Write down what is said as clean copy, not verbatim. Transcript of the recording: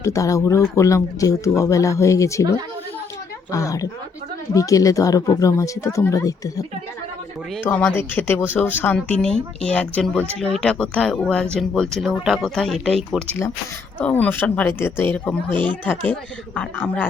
একটু তাড়াহুড়োও করলাম, যেহেতু অবেলা হয়ে গেছিলো। আর বিকেলে তো আরও প্রোগ্রাম আছে, তো তোমরা দেখতে থাকো। তো আমাদের খেতে বসেও শান্তি নেই। এ একজন বলছিল এটা কোথায়, ও একজন বলছিল ওটা কোথায়, এটাই করছিলাম। তো অনুষ্ঠান বাড়িতে তো এরকম হয়েই থাকে। আর আমরা।